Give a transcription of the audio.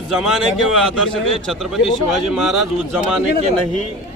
जमाने के वो आदर्श थे छत्रपति शिवाजी महाराज, उस जमाने के नहीं।